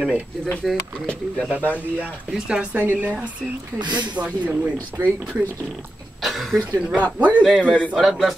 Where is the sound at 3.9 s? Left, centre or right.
Right.